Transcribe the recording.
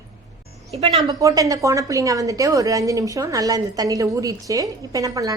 இப்போ நம்ம போட்ட இந்த கோணப்புளிங்க வந்துட்டு ஒரு 5 நிமிஷம் நல்லா இந்த தண்ணியில் ஊறிடுச்சு. இப்போ என்ன பண்ணலாம்?